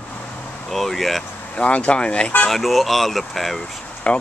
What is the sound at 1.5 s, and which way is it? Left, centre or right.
Speech, left.